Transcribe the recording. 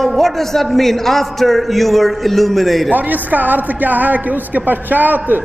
What does that mean, after you were illuminated? और इसका अर्थ क्या है कि उसके पश्चात?